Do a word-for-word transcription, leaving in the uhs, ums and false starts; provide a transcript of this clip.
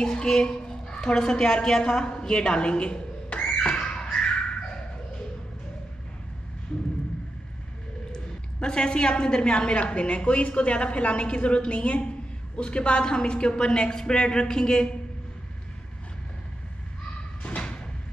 इसके थोड़ा सा तैयार किया था ये डालेंगे। बस ऐसे ही आपने दरमियान में रख देना है, कोई इसको ज़्यादा फैलाने की ज़रूरत नहीं है। उसके बाद हम इसके ऊपर नेक्स्ट ब्रेड रखेंगे।